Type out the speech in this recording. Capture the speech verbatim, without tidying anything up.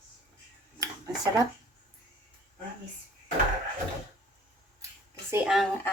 Ang sarap. Promise. Kasi ang